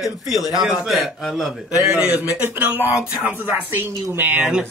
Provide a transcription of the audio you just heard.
Feel it. How about that? I love it. There it is, man. It's been a long time since I seen you, man.